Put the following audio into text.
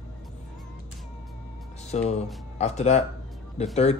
So after that, the third